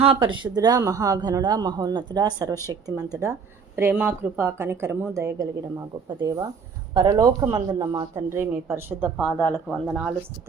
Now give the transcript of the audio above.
మహాపరిశుద్ధుడా, మహాఘనుడా, మహోన్నతుడా, సర్వశక్తిమంతుడా, ప్రేమ, కృప, కనికరము దయగలిగిన మా గొప్ప దేవ, పరలోకమందున్న మా తండ్రి, మీ పరిశుద్ధ పాదాలకు వందనాలు, స్తుతులు.